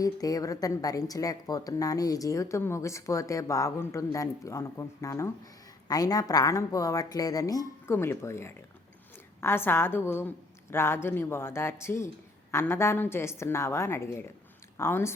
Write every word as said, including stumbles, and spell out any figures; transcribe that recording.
తీవ్రతను భరించలేకపోతున్నాను. ఈ జీవితం ముగిసిపోతే బాగుంటుందని అనుకుంటున్నాను. అయినా ప్రాణం పోవట్లేదని కుమిలిపోయాడు. ఆ సాధువు రాజుని ఓదార్చి, అన్నదానం చేస్తున్నావా అని అడిగాడు. అవును.